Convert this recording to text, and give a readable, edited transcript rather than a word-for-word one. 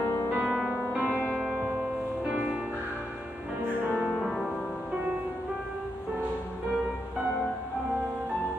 (no speech)